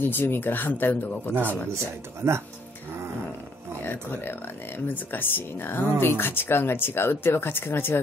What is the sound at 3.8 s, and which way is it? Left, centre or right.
Speech, left.